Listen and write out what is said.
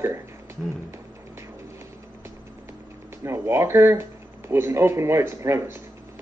Now, Walker was an open white supremacist.